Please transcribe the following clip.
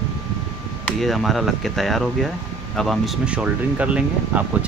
तो ये हमारा लग के तैयार हो गया है। अब हम इसमें शोल्डरिंग कर लेंगे। आपको।